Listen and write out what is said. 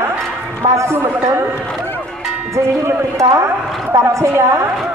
Masu Mitim, Jenggi Mitika, Damcheya,